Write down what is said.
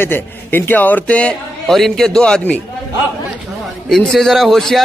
थे इनके औरतें और इनके दो आदमी, इनसे जरा होशियार।